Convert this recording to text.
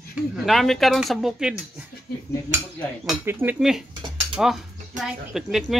Nami karon sa bukid. Picnic na po guys. Magpicnic mi. Oh, picnic mi.